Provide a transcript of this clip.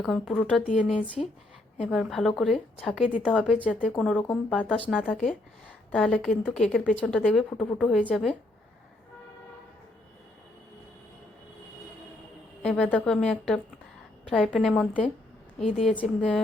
এখন পুরোটা দিয়ে নিয়েছি। এবার ভালো করে ঝাঁকিয়ে দিতে হবে যাতে কোনো রকম বাতাস না থাকে, তাহলে কিন্তু কেকের পেছনটা দেখবে ফুটো ফুটো হয়ে যাবে। এবার দেখো আমি একটা ফ্রাই প্যানের মধ্যে দিয়েছি।